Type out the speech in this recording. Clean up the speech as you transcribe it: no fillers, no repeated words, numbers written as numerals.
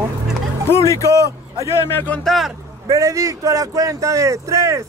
Público, ayúdenme a contar. Veredicto a la cuenta de 3.